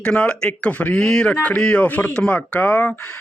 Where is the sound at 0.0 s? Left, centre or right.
Centre.